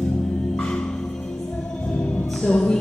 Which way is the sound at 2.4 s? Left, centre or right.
Centre.